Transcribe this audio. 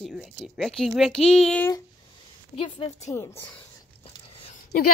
Ricky, Ricky, Ricky. Get 15s. You got.